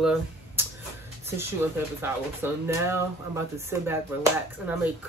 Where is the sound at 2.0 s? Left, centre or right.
Centre.